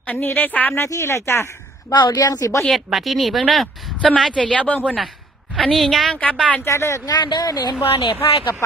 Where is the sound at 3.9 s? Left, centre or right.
Left.